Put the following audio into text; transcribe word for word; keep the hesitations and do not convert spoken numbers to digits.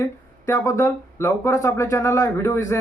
त्याबद्दल लवकरच आपल्या चॅनलला व्हिडिओ.